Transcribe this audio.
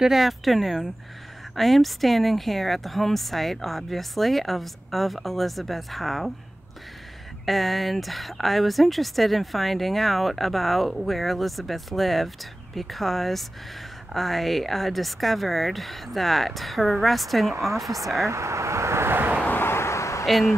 Good afternoon. I am standing here at the home site, obviously, of Elizabeth Howe. And I was interested in finding out about where Elizabeth lived because I discovered that her arresting officer in